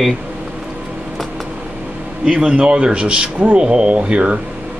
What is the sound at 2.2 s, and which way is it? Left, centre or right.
Speech, centre.